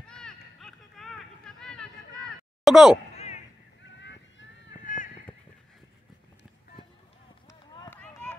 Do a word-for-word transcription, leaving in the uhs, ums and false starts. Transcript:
Go!